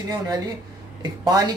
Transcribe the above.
नहीं होने वाली। एक पानी।